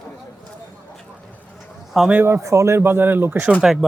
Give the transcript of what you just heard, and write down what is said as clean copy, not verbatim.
আমি এবার ফলের বাজারের লোকেশনটা একবার।